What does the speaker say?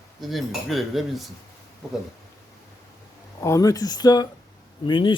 Dediğim gibi güle güle binsin. Bu kadar. Ahmet Usta mini.